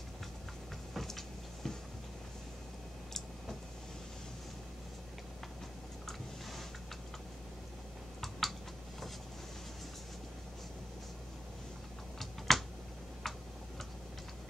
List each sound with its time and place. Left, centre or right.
0.9 s vehicle: centre
3.1 s a sound: centre
8.2 s typing: centre
12.2 s typing: centre
13.2 s tick-tock: centre